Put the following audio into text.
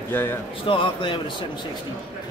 Yeah. Start up there with a 760.